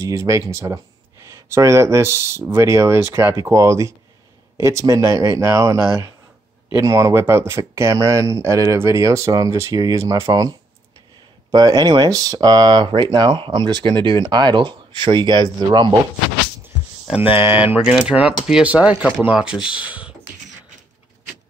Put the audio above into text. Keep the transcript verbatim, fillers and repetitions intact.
Use baking soda. Sorry that this video is crappy quality. It's midnight right now and I didn't want to whip out the camera and edit a video, so I'm just here using my phone. But anyways, uh, right now I'm just gonna do an idle, show you guys the rumble, and then we're gonna turn up the P S I a couple notches.